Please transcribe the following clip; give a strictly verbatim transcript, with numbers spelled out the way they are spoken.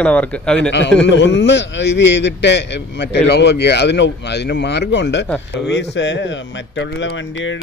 അവർക്ക് അതിന് ആ, ഒന്ന് ഒന്ന് ഇത് ചെയ്തിട്ട് മറ്റേ ലോക അതിന് അതിന് മാർഗമുണ്ട്. സർവീസ് മറ്റുള്ള വണ്ടികളുടെ.